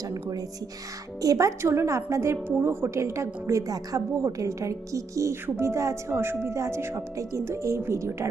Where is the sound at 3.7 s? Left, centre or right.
Right.